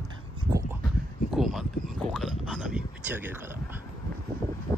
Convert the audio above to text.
向こうから花火打ち上げるから。